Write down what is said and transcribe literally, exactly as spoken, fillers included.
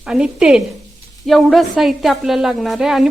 आणि तेल, एवढंच साहित्य आपल्याला लागणार आहे. आणि.